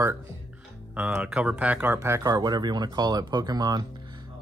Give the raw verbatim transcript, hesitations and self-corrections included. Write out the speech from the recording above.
Uh, cover pack art, pack art, whatever you want to call it. Pokemon.